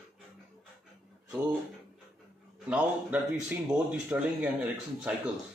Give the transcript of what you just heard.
So now that we've seen both the Stirling and Ericsson cycles,